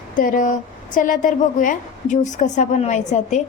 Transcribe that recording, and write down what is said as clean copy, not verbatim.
तर चला तर बघूया ज्यूस कसा बनवायचा ते.